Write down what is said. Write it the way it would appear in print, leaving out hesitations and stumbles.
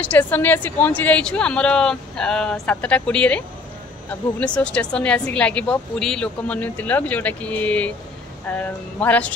ଷ୍ଟେସନରେ ଆସି ପହଞ୍ଚି ଯାଇଛୁ। ଆମର 7:20ରେ ଭୁବନେଶ୍ୱର ଷ୍ଟେସନରେ ଆସିକି ଲାଗିବ ପୁରୀ ଲୋକମାନ୍ୟ ତିଲକ, ଯେଉଁଟାକି ମହାରାଷ୍ଟ୍ର।